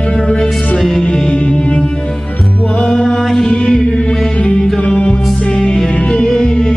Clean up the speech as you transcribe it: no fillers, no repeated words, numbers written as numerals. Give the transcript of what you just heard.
Explain what I hear when you don't say a thing.